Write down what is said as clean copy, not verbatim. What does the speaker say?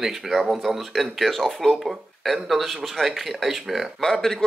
Niks meer aan, want dan is en kerst afgelopen. En dan is er waarschijnlijk geen ijs meer. Maar binnenkort.